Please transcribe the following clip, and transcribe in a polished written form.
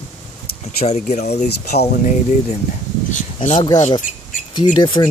I try to get all these pollinated, and I'll grab a few different